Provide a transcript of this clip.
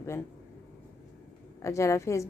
আর যারা ফেসবুক।